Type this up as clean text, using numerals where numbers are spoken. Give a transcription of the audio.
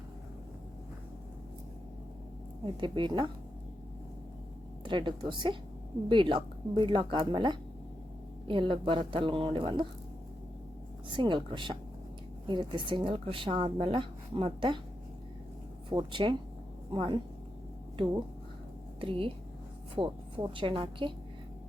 ಈ ರೀತಿ ಬೀಡನ್ನ ಥ್ರೆಡ್ಗೆ ತೋರಿಸಿ bead lock. Bead lock ಆದಮೇಲೆ ಎಲ್ಲಿಗೆ ಬರುತ್ತಲ್ಲ ನೋಡಿ, ಒಂದು ಸಿಂಗಲ್ ಕ್ರೋಶ. ಈ ರೀತಿ ಸಿಂಗಲ್ ಕ್ರೋಶ ಆದಮೇಲೆ ಮತ್ತೆ 4 chain, 1 2 3 4, 4 chain ಹಾಕಿ.